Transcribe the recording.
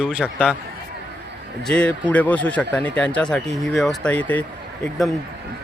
येऊ शकता. जे पुढे बसू शकता आणि त्यांच्यासाठी ही व्यवस्था इथे एकदम.